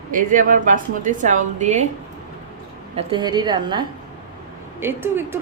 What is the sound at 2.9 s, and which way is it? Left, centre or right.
A woman's voice, centre.